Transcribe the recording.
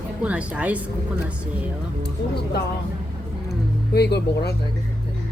코코넛이 아이스 코코넛이에요. 맛있다. 왜 이걸 먹으라는지 알겠어.